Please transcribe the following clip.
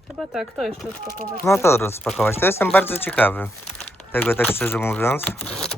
Chyba tak, to jeszcze rozpakować. No to rozpakować. To jestem bardzo ciekawy. Tego tak szczerze mówiąc.